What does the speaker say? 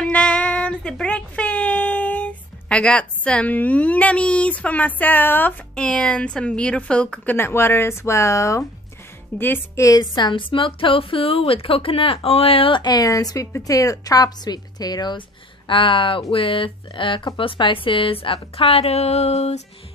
Nums, the breakfast. I got some nummies for myself and some beautiful coconut water as well. This is some smoked tofu with coconut oil and sweet potato, chopped sweet potatoes with a couple of spices, avocados.